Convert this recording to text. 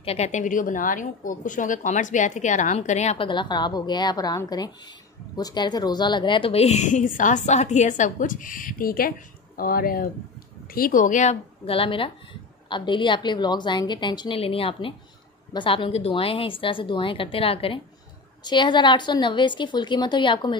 क्या कहते हैं वीडियो बना रही हूँ। कुछ लोगों के कमेंट्स भी आए थे कि आराम करें, आपका गला ख़राब हो गया है, आप आराम करें। कुछ कह रहे थे रोज़ा लग रहा है, तो भाई साथ साथ ही है सब कुछ, ठीक है। और ठीक हो गया अब गला मेरा। अब डेली आपके लिए व्लॉग्स आएंगे, टेंशन नहीं लेनी आपने, बस आप लोगों की दुआएं हैं, इस तरह से दुआएं करते रहा करें। 6890 इसकी फुल कीमत और ये आपको मिल।